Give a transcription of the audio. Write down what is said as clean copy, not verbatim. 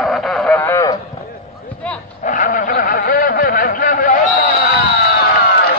توصل له محمد جمعة جوه الجون، اسلام.